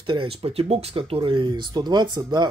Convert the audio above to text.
Повторяюсь, Partybox, который 120, да,